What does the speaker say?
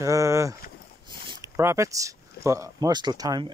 rabbits, but most of the time